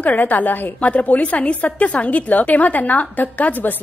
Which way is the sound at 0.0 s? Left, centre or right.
Left.